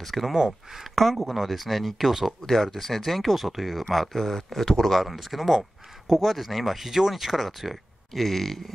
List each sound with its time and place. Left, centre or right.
0.1 s speech: centre
5.5 s speech: centre
7.4 s speech: centre